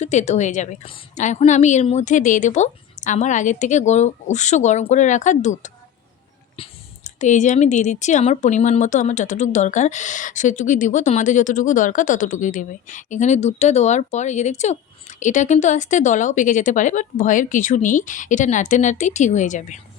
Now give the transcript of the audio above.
তেতো হয়ে যাবে। আর এখন আমি এর মধ্যে দিয়ে দেবো আমার আগের থেকে গরম করে রাখা দুধ। তো এই যে আমি দিয়ে দিচ্ছি আমার পরিমাণ মতো, আমার যতটুকু দরকার সেটুকুই দিব, তোমাদের যতটুকু দরকার ততটুকুই দেবে। এখানে দুধটা দেওয়ার পর এই যে দেখছো, এটা কিন্তু আস্তে দলাও পেকে যেতে পারে, বাট ভয়ের কিছু নেই, এটা নাড়তে নাড়তেই ঠিক হয়ে যাবে।